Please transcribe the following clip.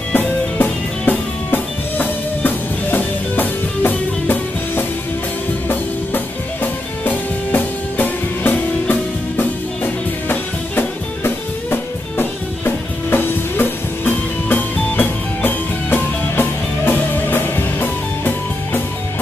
(no speech)